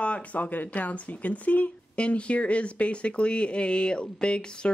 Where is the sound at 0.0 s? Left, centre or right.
Left.